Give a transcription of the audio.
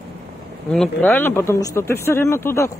Ну правильно, потому что ты все время туда.